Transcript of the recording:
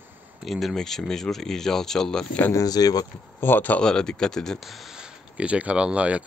İndirmek için mecbur. İyice alçaldılar. Kendinize iyi bakın. Bu hatalara dikkat edin. Gece karanlığa yakın.